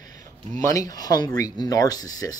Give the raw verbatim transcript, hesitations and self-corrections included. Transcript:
Money-hungry narcissist.